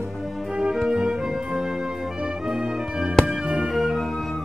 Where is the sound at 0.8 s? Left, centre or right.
Centre.